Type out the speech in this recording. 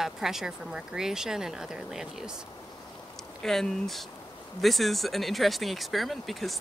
Pressure from recreation and other land use. And this is an interesting experiment because